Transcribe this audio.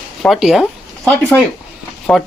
40? 45. 40.